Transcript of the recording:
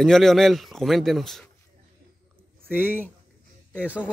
Señor Leonel, coméntenos. Sí, son.